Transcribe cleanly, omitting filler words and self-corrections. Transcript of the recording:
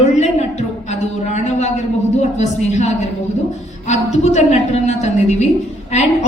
ಒಳ್ಳೆ ನಟರು, ಅದು ರಾಣವಾಗಿರಬಹುದು ಅಥವಾ ಸ್ನೇಹ ಆಗಿರಬಹುದು, ಅದ್ಭುತ ನಟರನ್ನ ತಂದಿದ್ದೀವಿ. ಆ್ಯಂಡ್.